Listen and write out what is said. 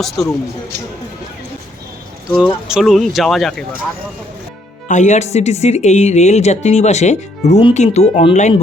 সমস্ত রুম। তো চলুন যাওয়া যাক এবার। আইআরসিটিসির এই রেল যাত্রীনিবাসে রুম কিন্তু অনলাইন।